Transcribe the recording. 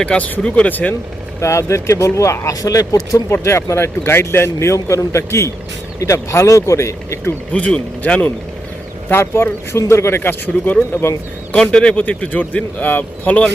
কাজ শুরু করেছেন তাদেরকে বলবো, আসলে প্রথম পর্যায়ে আপনারা একটু গাইডলাইন, নিয়মকানুনটা কি এটা ভালো করে একটু বুঝুন, জানুন, তারপর সুন্দর করে কাজ শুরু করুন এবং কন্টেন্টের প্রতি একটু জোর দিন, ফলোয়ার।